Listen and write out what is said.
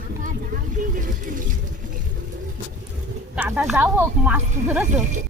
কাদা যাও হোক, মাছ তো ধরেছো।